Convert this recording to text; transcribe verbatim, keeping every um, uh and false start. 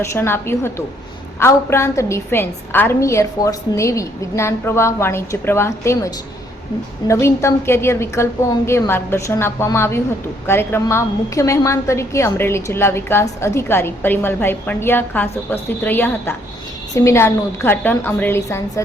આપ્યું હતું. આ ઉપરાંત defence, army, air force, navy, વિજ્ઞાન પ્રવાહ, વાણિજ્ય પ્રવાહ તેમજ નવીનતમ કેરિયર વિકલ્પો અંગે માર્ગદર્શન આપવામાં આવ્યું હતું. કાર્યક્રમમાં મુખ્ય મહેમાન તરીકે અમરેલી જિલ્લા વિકાસ અધિકારી પરિમલભાઈ પંડ્યા ખાસ ઉપસ્થિત રહ્યા હતા. સેમિનારનું ઉદ્ઘાટન અમરેલી સાંસદ.